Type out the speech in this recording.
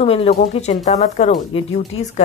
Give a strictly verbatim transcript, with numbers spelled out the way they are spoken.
तुम इन लोगों की चिंता मत करो, ये ड्यूटीज।